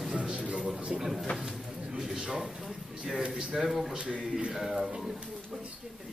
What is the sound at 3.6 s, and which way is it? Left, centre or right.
Speech, centre.